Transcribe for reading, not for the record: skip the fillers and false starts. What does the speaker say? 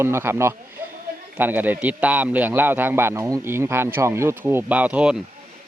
เนาะครับเนาะ ท่านก็ได้ติดตามเรื่องเล่าวทางบ้านของอุ๋งอิ๋งผ่านช่อง YouTube บ่าวโทน